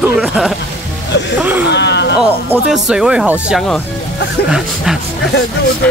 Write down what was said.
了。哦，这个水味好香哦。